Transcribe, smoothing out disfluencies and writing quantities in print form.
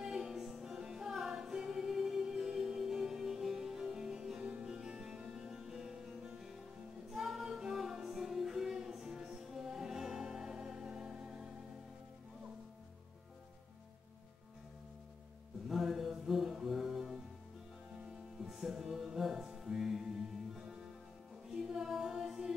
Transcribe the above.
The party. And top up on some Christmas fare. The night has run aground, we set the lights free. We'll keep our voices.